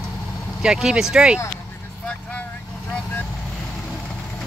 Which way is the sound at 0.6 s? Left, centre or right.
Centre.